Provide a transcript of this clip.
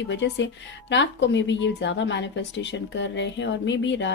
वजह से रात को मे बी ये ज़्यादा मैनिफेस्टेशन कर रहे हैं और मे बी।